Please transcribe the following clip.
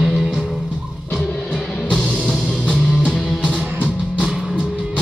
(no speech)